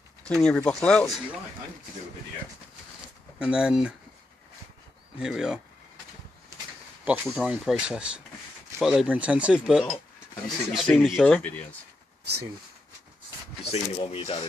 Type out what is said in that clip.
Cleaning every bottle out. You're right, I need to do a video. And then here we are. Bottle drying process. Quite labour intensive, but Have you seen the extremely thorough. YouTube videos? Seen. You've seen the one where your dad.